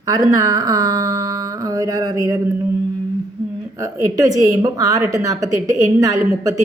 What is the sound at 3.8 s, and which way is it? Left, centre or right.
Speech, centre.